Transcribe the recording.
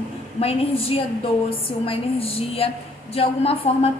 Uma energia doce, uma energia de alguma forma.